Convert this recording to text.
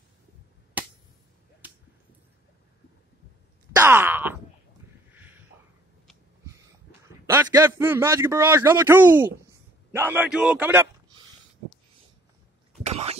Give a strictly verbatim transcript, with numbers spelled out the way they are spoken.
Ah! Let's get through Magic Barrage number two! Number two coming up! Come on.